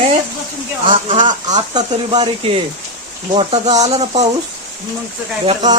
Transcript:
बसून घ्यावं. आता तरी बारीक आहे, मोठा जर आला ना पाऊस मग तर काय. बेकार.